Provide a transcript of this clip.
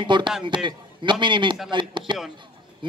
Importante no minimizar la discusión.